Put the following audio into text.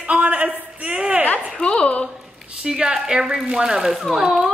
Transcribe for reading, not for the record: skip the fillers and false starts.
On a stick. That's cool. She got every one of us one.